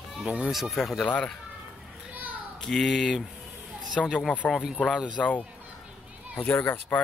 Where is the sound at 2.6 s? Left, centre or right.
Centre.